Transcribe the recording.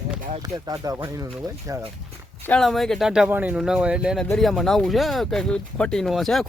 ટાટા પાણીનું હોય. શિયાળામાં કે ટાઢા પાણીનું ન હોય, એટલે એને દરિયામાં નાહવું છે, કંઈક ખોટીનું છે.